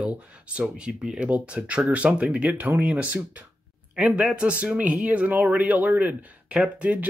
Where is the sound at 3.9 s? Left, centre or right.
Centre.